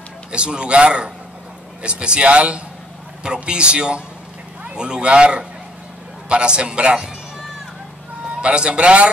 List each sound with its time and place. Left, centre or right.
0.3 s speech: right
8.4 s speech: right